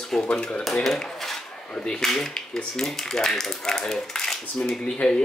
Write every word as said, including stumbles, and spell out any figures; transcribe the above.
इसको ओपन करते हैं और देखेंगे कि इसमें क्या निकलता है। इसमें निकली है ये।